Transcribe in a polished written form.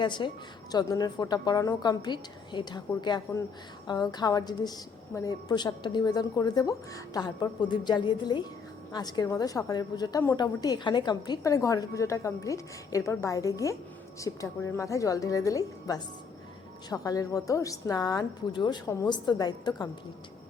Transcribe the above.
গেছে, চন্দনের ফোঁটা পরানো কমপ্লিট। এই ঠাকুরকে এখন খাওয়ার জিনিস মানে প্রসাদটা নিবেদন করে দেব, তারপর প্রদীপ জ্বালিয়ে দিলেই আজকের মতো সকালের পুজোটা মোটামুটি এখানে কমপ্লিট, মানে ঘরের পুজোটা কমপ্লিট। এরপর বাইরে গিয়ে শিব ঠাকুরের মাথায় জল ঢেলে দিলেই বাস, সকালের মতো স্নান পুজো সমস্ত দায়িত্ব কমপ্লিট।